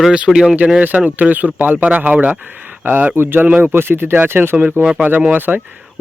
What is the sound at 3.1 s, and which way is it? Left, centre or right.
Speech, right.